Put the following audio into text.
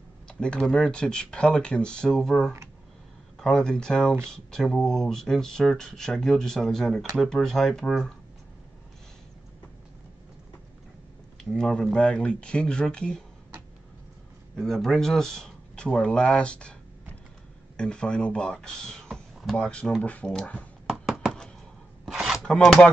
Nikola Mirotic, Pelicans silver. Karl-Anthony Towns, Timberwolves insert. Shai Gilgeous-Alexander, Clippers hyper. Marvin Bagley, Kings rookie. And that brings us to our last and final box. Box number 4. Come on, box.